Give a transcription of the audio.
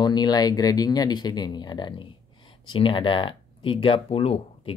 Nilai gradingnya di sini nih ada nih. Di sini ada 30.